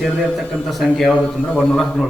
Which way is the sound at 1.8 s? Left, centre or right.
Centre.